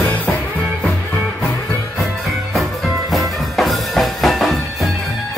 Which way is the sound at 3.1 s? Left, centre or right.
Centre.